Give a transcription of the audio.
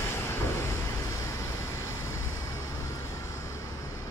(no speech)